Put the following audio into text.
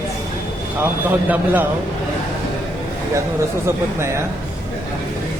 खाऊन खाऊन दमला हो. अजून रसो संपत नाही हा.